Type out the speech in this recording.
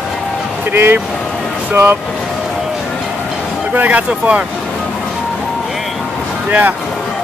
Kadeem, what's up? Look what I got so far. Yeah.